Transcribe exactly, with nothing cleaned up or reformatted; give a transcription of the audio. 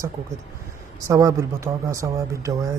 وكده، سواء بالبطاقة سواء بالجواز.